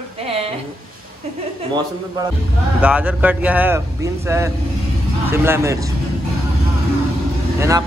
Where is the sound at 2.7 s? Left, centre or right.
Centre.